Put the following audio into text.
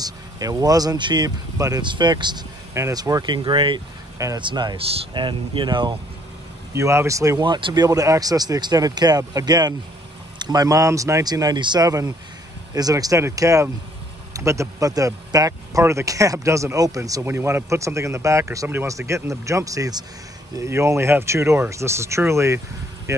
It wasn't cheap, but it's fixed and it's working great and it's nice. And you know, you obviously want to be able to access the extended cab. Again, my mom's 1997 is an extended cab, but the back part of the cab doesn't open. So when you want to put something in the back or somebody wants to get in the jump seats, you only have two doors. This is truly, you